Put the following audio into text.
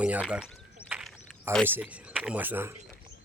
અહીંયા આગળ આવે છે અમાસના.